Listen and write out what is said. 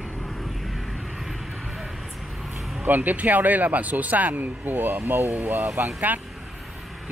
Còn tiếp theo đây là bản số sàn của màu vàng cát.